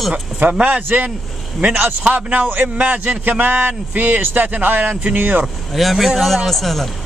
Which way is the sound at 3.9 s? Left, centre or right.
Right.